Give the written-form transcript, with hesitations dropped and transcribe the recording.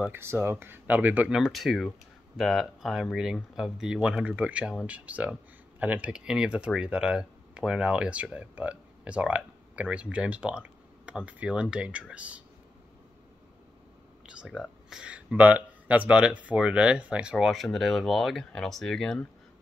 Book. So that'll be book number 2 that I'm reading of the 100 book challenge. So I didn't pick any of the 3 that I pointed out yesterday, but it's all right. I'm gonna read some James Bond. I'm feeling dangerous. Just like that. But that's about it for today. Thanks for watching the daily vlog, and I'll see you again.